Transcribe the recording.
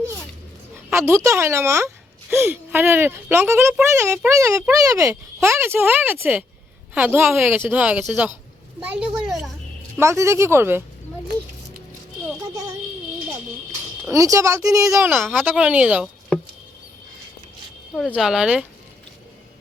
আর ধুতে হয় না মা। আরে আরে, লঙ্কাগুলো পড়ে যাবে, পড়ে যাবে, পড়ে যাবে। হয়ে গেছে, হয়ে গেছে। হ্যাঁ, ধোয়া হয়ে গেছে, ধোয়া হয়ে গেছে, যাও। বালতিতে কি করবে? নিচে বালতি নিয়ে যাও না, হাতা করে নিয়ে যাও। ওরে জ্বালা রে।